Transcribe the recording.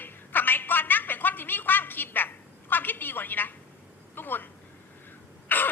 สมัยก่อนนางเป็นคนที่มีความคิดแบบ ความคิดดีกว่านี้นะ ทุกคน